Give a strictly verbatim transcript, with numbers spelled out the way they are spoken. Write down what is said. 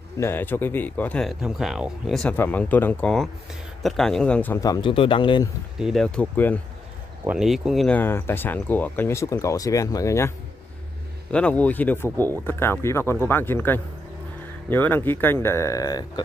Để cho quý vị có thể tham khảo những sản phẩm mà tôi đang có. Tất cả những dòng sản phẩm chúng tôi đăng lên thì đều thuộc quyền quản lý cũng như là tài sản của kênh máy xúc cần cẩu xê vê en mọi người nhé. Rất là vui khi được phục vụ tất cả quý bà con cô bác trên kênh. Nhớ đăng ký kênh để.